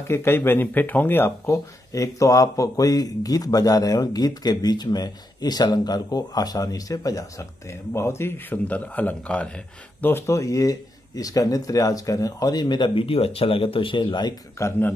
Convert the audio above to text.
के कई बेनिफिट होंगे आपको। एक तो आप कोई गीत बजा रहे हो, गीत के बीच में इस अलंकार को आसानी से बजा सकते हैं। बहुत ही सुंदर अलंकार है दोस्तों ये। इसका नित्य रियाज करें और ये मेरा वीडियो अच्छा लगे तो इसे लाइक करना।